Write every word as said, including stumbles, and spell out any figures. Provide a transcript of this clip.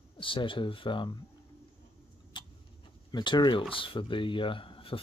set of um, materials for the uh, for.